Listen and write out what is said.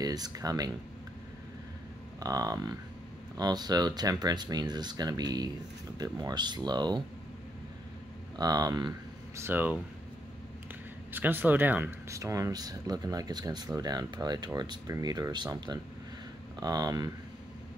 Is coming. Also, temperance means it's going to be a bit more slow. So it's going to slow down. Storm's looking like it's going to slow down, probably towards Bermuda or something.